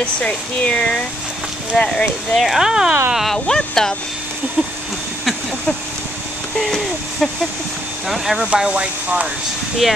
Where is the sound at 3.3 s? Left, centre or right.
Centre.